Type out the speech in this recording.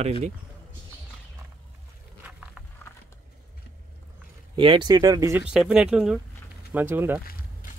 మారింది. 8 seater diesel. Stepney ఎట్లుంది చూడు, మంచిగా ఉందా?